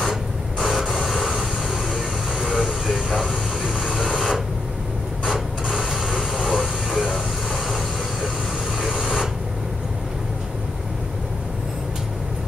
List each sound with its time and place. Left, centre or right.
0.6 s a sound: centre
1.9 s vehicle: centre
5.8 s a sound: centre
6.5 s vehicle: centre
7.1 s vehicle: centre
8.7 s printer: centre